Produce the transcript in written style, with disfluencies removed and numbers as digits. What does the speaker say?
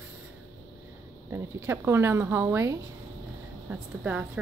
Then if you kept going down the hallway, that's the bathroom.